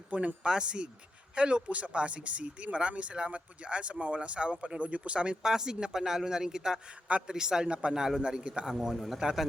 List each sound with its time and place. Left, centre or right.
0.1 s speech: right
7.9 s speech: centre
8.7 s a man's voice: centre